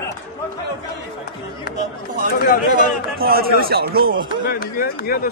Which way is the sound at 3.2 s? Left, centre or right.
Right.